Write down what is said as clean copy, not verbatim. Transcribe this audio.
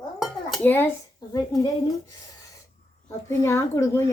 Yes, അപ്പൊ എന്തായാലും അപ്പൊ ഞാൻ കൊടുക്കും.